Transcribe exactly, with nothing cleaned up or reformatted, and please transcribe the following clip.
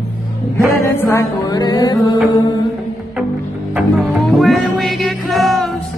And then it's like whatever. But when we get close.